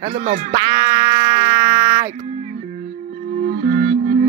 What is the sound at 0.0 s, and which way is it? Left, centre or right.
Speech, right.